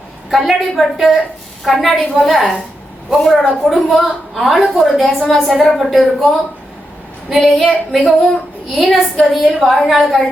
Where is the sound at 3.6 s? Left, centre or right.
Centre.